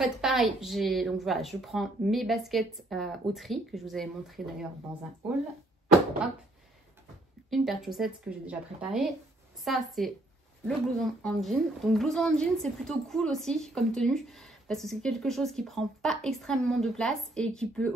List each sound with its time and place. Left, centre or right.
0.0 s a woman's voice: centre
5.2 s a woman's voice: centre
7.4 s a woman's voice: centre